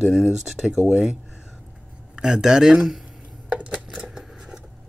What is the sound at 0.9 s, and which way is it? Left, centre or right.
Speech, centre.